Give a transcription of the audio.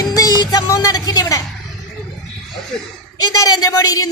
ഇന്ന് ഈ സംഭവം നടക്കില്ല ഇവിടെ. ഈ നരേന്ദ്രമോദി.